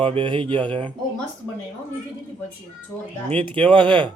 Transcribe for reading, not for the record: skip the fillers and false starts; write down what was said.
બેસી ગયા છે. બહુ મસ્ત બનાવ્યો મીઠી દીધી પછી જોરદાર. મીત કેવા છે?